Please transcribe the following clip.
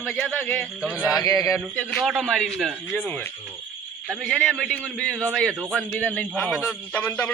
મજા હતા કે તમને લાગે કે એનું? તે કીધું ઓટો મારીને. એનું હે. તમે છે ને આ મીટિંગ બીજી તમે એ ધોકાન બીજાને લઈને ફરો. અમે તો તમને.